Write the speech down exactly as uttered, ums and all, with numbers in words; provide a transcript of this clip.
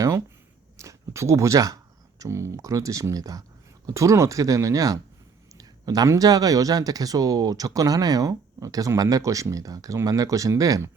두고 보자. 좀 그런 뜻입니다. 둘은 어떻게 되느냐? 남자가 여자한테 계속 접근하네요. 계속 만날 것입니다. 계속 만날 것인데.